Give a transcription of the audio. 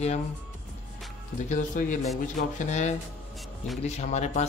हम। तो देखिए दोस्तों, ये लैंग्वेज का ऑप्शन है, इंग्लिश हमारे पास।